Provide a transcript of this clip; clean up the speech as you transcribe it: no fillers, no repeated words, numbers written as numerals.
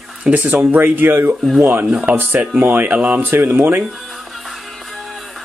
And this is on Radio 1. I've set my alarm to in the morning.